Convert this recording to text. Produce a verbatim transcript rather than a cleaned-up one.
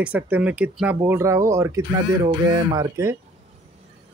देख सकते हैं मैं कितना बोल रहा हूँ और कितना देर हो गया है मार के।